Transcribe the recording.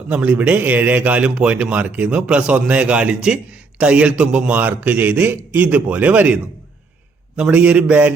നമ്മളിവിടെ 7.25 point mark ചെയ്യുന്നു. Plus 1.25 inch തയ്യൽ തുമ്പ് മാർക്ക് ചെയ്ത് ഇതുപോലെ വരയുന്നു. നമ്മുടെ ഈ ഒരു ബാൻഡ്.